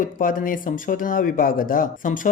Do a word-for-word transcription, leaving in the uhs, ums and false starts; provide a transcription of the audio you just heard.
ಉತ್ಪಾದನೆ ಸಂಶೋಧನಾ ವಿಭಾಗದ ಸಂಶೋಧನಾ.